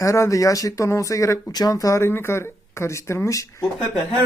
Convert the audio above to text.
Herhalde gerçekten olsa gerek, uçağın tarihini karıştırmış. Bu Pepe her